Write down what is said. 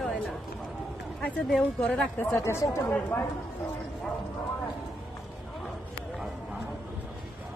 হয় না। আচ্ছা দেও ঘরে রাখতে চাই।